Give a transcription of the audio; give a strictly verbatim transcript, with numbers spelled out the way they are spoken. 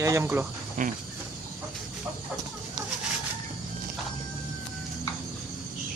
Ayam keluar. Hmm.